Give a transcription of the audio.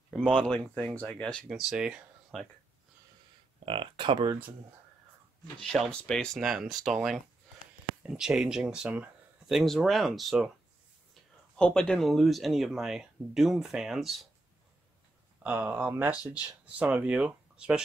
Remodeling things, I guess you can say, like cupboards and shelf space and that, installing and changing some things around. So hope I didn't lose any of my Doom fans. I'll message some of you, especially.